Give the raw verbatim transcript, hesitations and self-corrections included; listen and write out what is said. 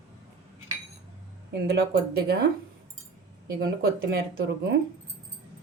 ఇందులో కొద్దిగా ఇదిగోండి కొత్తిమీర తురుగు.